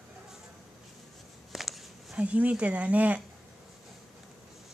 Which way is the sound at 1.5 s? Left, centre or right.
Centre.